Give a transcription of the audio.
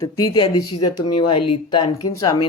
तर ती त्या दिवशी जर तुम्ही वाहिली तर आणखीन स्वामी.